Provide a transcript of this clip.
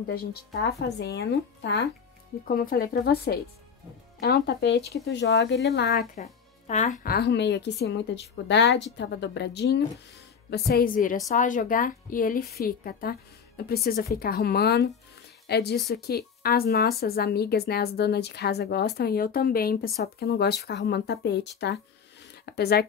A gente tá fazendo, tá? E como eu falei pra vocês, é um tapete que tu joga, ele lacra, tá? Arrumei aqui sem muita dificuldade, tava dobradinho. Vocês viram, é só jogar e ele fica, tá? Não precisa ficar arrumando. É disso que as nossas amigas, né, as donas de casa gostam, e eu também, pessoal, porque eu não gosto de ficar arrumando tapete, tá? Apesar